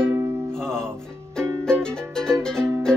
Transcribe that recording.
of.